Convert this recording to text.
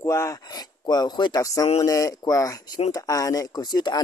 Kua jue ta song ne, kua xkun ta a ne, kua siu ta a.